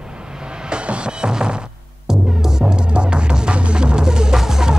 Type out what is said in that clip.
(no speech)